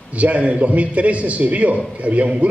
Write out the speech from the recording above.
Ya en el 2013 se vio que había un grupo.